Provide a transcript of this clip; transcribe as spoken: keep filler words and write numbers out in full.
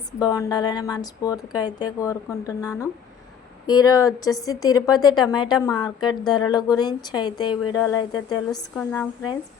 బాగుండాలని మనస్ఫూర్తిగా అయితే కోరుకుంటున్నాను. ఈరోజు వచ్చేసి తిరుపతి టమాటా మార్కెట్ ధరల గురించి అయితే ఈ వీడియోలో అయితే తెలుసుకుందాం ఫ్రెండ్స్.